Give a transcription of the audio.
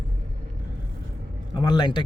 আমার লাইনটা।